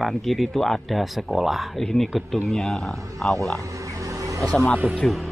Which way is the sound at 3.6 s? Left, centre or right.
Right.